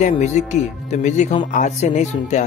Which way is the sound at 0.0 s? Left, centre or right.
Left.